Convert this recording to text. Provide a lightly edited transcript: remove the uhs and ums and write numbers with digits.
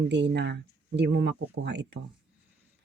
Hindi mo makukuha ito.